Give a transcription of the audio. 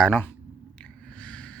เนาะ